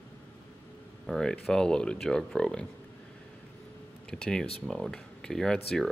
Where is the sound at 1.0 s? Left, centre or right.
Centre.